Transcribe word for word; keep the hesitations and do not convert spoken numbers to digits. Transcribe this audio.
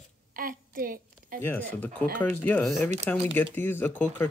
At the, at the, Yeah, so the code cards, yeah, every time we get these, a code card.